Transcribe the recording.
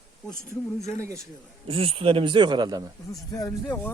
O sütünü bunun üzerine geçiriyorlar. Uzun sütun elimizde yok herhalde mi? Uzun sütün elimizde yok.